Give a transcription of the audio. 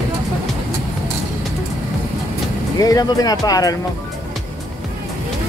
Sige, ilan ba pinapaaral mo?